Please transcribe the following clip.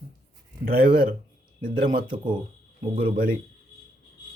Driver నిద్రమత్తుకు ముగ్గురు బలి.